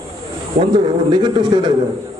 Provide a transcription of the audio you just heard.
ಒಂದು negative shade ಇದೆ.